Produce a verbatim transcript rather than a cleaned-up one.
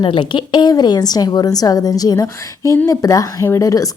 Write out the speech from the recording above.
ലേക്ക് ഏവരെയും സ്നേഹപൂർവ്വം സ്വാഗതം ചെയ്യുന്നു. ഇന്നിപ്പോൾ ദാ ഇവിടെ ഒരു.